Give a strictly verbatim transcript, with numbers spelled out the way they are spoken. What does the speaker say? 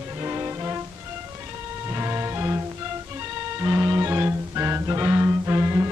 (no speech)